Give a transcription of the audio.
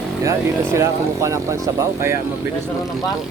Yan, dito sila kumukuha ng pansabaw, kaya mabilis magluto.